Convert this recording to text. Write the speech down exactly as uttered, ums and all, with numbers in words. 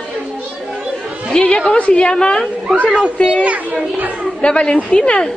¿Y ella cómo se llama? ¿Cómo se llama usted? ¿La Valentina?